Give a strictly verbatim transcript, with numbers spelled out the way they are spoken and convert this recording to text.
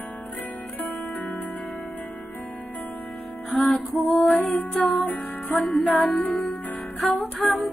หากหวยจอมคนนั้น เขาทำ